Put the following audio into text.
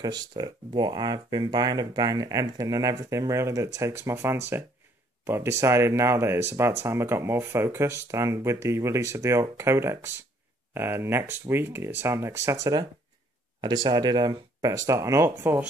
Focused at what I've been buying. I've been buying anything and everything really that takes my fancy. But I've decided now that it's about time I got more focused, and with the release of the Ork Codex next week, it's out next Saturday, I decided I better start an Orc Force.